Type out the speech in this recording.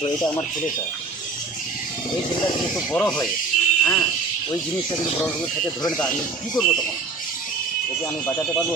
তো এটা আমার ছেলেটা, এই ছেলেটা যদি একটু বড় হয়, হ্যাঁ, ওই জিনিসটা যদি বড় খেতে ধরে নেয়, আমি কী করবো তখন? ওকে আমি বাঁচাতে পারবো?